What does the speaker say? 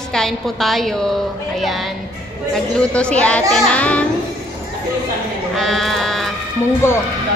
Kain po tayo. Ayan. Nagluto si ate ng munggo.